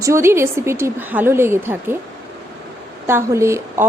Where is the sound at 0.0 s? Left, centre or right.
Centre.